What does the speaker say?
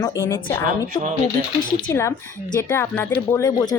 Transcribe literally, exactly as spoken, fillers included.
এনেছে। আমি তো খুবই খুশি ছিলাম, যেটা আপনাদের বলে বোঝাতে।